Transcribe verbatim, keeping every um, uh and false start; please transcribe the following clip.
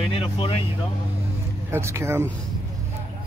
You need a foot in, you don't? Heads cam.